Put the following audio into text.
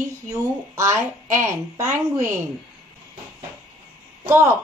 U I N, penguin. Cock.